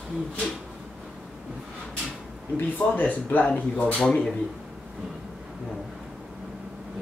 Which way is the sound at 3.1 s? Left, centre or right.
Left.